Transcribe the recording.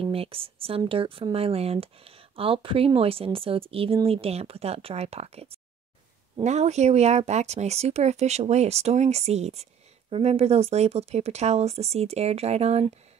Mix, some dirt from my land, all pre-moistened so it's evenly damp without dry pockets. Now here we are back to my super official way of storing seeds. Remember those labeled paper towels the seeds air dried on?